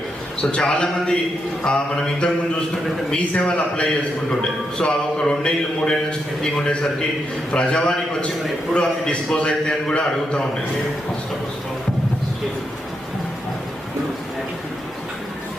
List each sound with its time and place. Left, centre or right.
0.5 s a man's voice: left
1.6 s music: centre
3.1 s a man's voice: centre
4.3 s music: centre